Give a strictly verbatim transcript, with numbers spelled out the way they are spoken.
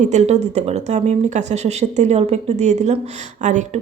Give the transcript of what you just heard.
এই তেলটাও দিতে পারো। তো আমি এমনি কাঁচা সর্ষের তেলই অল্প একটু দিয়ে দিলাম, আর একটু।